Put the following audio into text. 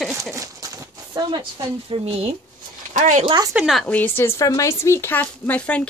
So much fun for me. All right, last but not least is from my sweet my friend